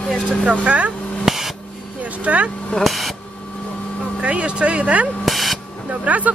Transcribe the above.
Jeszcze trochę. Jeszcze. Okej, jeszcze jeden. Dobra,